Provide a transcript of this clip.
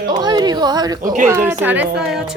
하율이 거, 하율이 거. 오케이, 와, 잘했어요. 잘했어요.